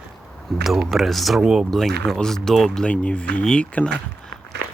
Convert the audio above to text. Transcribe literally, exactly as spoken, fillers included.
Добре зроблені, оздоблені вікна.